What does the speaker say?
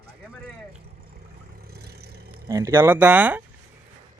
ఇంటికి వెళ్ళొద్దా?